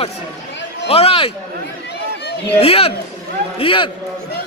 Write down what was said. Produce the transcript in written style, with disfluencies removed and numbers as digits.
All right. Ian! Ian!